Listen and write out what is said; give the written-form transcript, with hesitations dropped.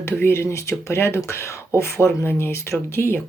Довіреністю, порядок оформлення і строк дії.